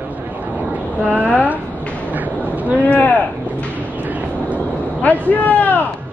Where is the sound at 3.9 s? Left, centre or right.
Right.